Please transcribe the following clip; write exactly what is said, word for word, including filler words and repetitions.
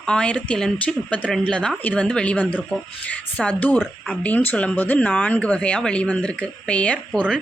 ஆயிரத்தி எழுநூற்றி முப்பத்தி ரெண்டில் தான் இது வந்து வெளிவந்திருக்கும். சதுர் அப்படின்னு சொல்லும்போது நான்கு வகையாக வெளிவந்திருக்கு. பெயர், பொருள்.